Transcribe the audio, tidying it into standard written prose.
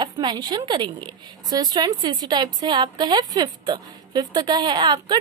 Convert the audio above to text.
F mention करेंगे। So students इसी type से आपका है फिफ्थ। फिफ्थ का है आपका।